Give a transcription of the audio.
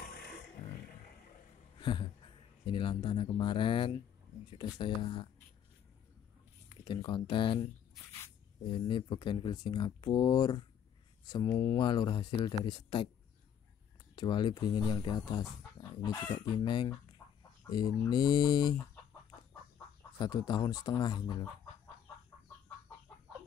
Nah, ini lantana kemarin yang sudah saya bikin konten. Ini bougainville Singapura, semua lur hasil dari stek, kecuali beringin yang di atas. Nah, ini juga kimeng, ini 1,5 tahun ini lur.